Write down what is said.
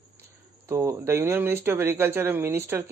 তো the union ministry of এগ্রিকালচারের minister.